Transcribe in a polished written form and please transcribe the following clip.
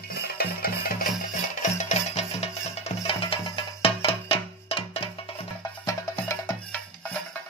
(no speech)